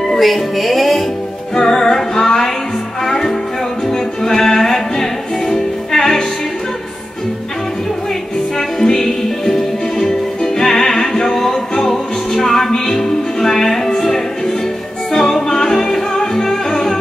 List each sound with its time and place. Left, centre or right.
0.2 s music: centre
1.5 s music: centre
8.5 s music: centre